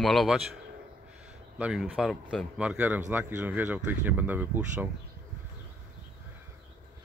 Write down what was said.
Malować. Dam im markerem znaki, żebym wiedział, to ich nie będę wypuszczał.